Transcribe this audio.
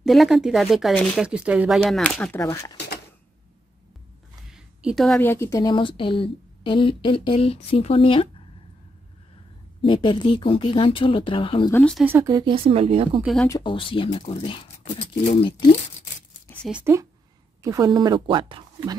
De la cantidad de cadenitas que ustedes vayan a trabajar. Y todavía aquí tenemos el Sinfonía. Me perdí con qué gancho lo trabajamos. ¿Van ustedes a creer que ya se me olvidó con qué gancho? Oh, sí, ya me acordé. Por aquí lo metí. Es este, que fue el número 4. ¿Van